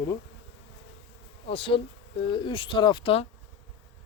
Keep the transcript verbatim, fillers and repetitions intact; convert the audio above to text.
Asıl e, üst tarafta.